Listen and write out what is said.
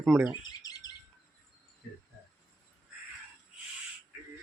முடியும்.